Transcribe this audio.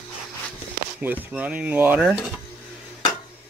With running water.